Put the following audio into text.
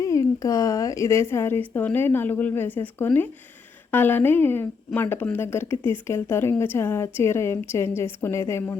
ఇంకా ఇదే శారీస్తోనే నలుగులు వేసేసుకొని అలానే మండపం దగ్గరికి తీసుకెళ్తారు. ఇంకా చీర ఏం చేంజ్ చేసుకునేది ఏమి.